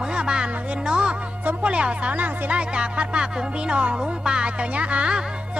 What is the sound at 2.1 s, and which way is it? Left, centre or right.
Music, right.